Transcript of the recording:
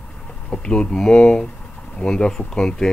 upload more wonderful content.